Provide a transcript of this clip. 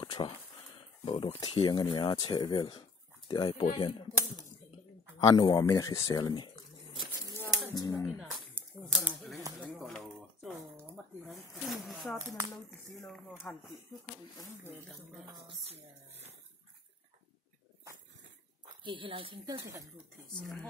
Tha boruak thiang a ni a chheh vel te ai pawh hian a nuam in a hrisel a ni.